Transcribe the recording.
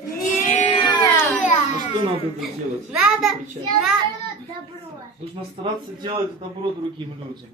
Нет! А что надо делать? Надо добро. Нужно стараться делать добро другим людям.